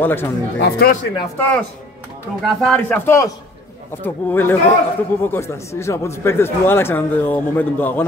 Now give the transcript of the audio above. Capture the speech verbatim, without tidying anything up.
Άλλαξαν. Αυτός είναι, αυτός! Τον καθάρισε, αυτός! Αυτό που, λέω, αυτό που είπε ο Κώστας. Είσαι από τους παίκτες που άλλαξαν το momentum του αγώνα.